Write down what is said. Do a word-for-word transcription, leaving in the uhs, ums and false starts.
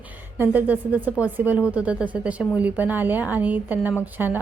नंतर जसं जसं पॉसिबल होत होतं तसं तशा मुली पण आल्या आणि त्यांना मग छान.